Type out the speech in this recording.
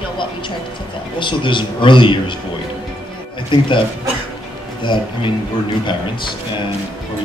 What we tried to fulfill. Also, there's an early years void. I think that I mean, we're new parents, and for